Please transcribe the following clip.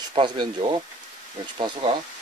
주파수 변조, 주파수가.